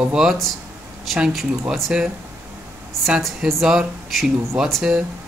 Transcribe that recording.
وات چند کیلووات؟ 100,000 کیلووات.